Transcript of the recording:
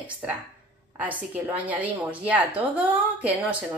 Extra. Así que lo añadimos ya todo, que no se nos